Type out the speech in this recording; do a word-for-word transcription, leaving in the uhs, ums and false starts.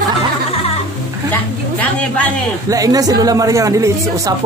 Kani bani. Lain na si Lola Maria nga dili usapon.